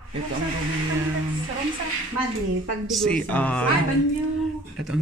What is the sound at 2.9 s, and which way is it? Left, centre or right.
Speech, centre.